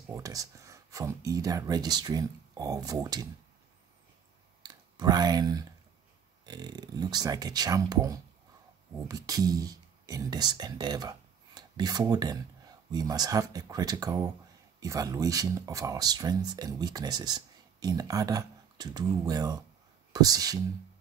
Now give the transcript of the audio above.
Supporters from either registering or voting. Bryan looks like Acheampong will be key in this endeavor. Before then, we must have a critical evaluation of our strengths and weaknesses in order to do well position.